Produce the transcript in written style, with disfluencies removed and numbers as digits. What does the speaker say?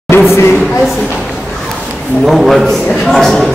You feel no words.